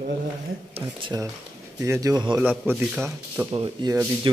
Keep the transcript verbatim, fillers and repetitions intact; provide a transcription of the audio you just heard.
रहा है। अच्छा, ये जो हॉल आपको दिखा तो ये अभी जो।